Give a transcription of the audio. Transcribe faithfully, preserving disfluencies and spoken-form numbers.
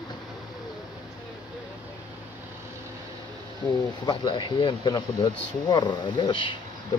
وفي بعض الأحيان كناخذ هاد الصور، علاش؟